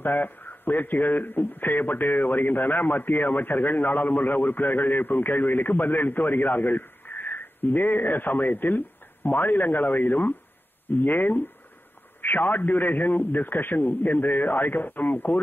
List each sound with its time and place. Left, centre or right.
0.0 s a man's voice: left